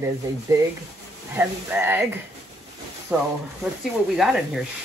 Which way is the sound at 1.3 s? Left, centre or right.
Centre.